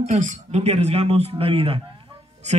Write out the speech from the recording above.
Donde arriesgamos la vida.